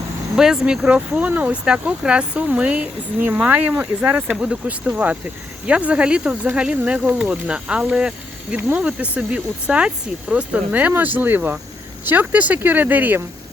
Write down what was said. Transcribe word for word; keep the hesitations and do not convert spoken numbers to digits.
Без мікрофону ось таку красу ми знімаємо, і зараз я буду куштувати. Я взагалі-то взагалі не голодна, але відмовити собі у цаці просто неможливо. Çok teşekkür ederim.